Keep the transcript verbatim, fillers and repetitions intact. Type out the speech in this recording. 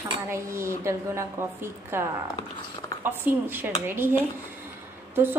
हमारा ये dalgona coffee का coffee mixture ready है दोस्तों।